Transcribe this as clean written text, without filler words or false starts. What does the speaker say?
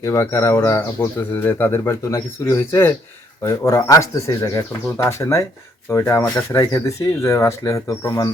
কে বা কারা ওরা বলতেছে যে তাদের বাড়িতে নাকি চুরি হয়েছে, ওরা আসতেছে এই জায়গায়, এখন পর্যন্ত আসে নাই। তো এটা আমার কাছে রাইখে দিছি যে আসলে হয়তো প্রমাণ।